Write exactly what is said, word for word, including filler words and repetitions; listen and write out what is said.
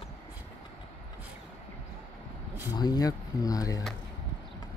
Manyak bunlar ya.